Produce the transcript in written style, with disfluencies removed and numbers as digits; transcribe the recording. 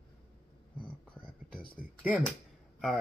Oh crap, it does leak. Damn it.